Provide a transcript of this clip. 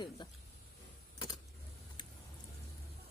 हुन्छ।